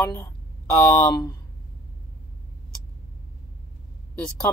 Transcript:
This company.